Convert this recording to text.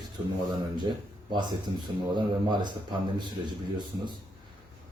Turnuvadan önce bahsettiğim turnuvadan ve maalesef pandemi süreci biliyorsunuz.